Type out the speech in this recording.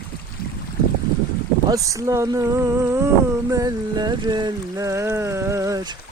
Aslanım eller eller.